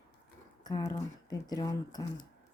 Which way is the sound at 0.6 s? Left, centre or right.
Centre.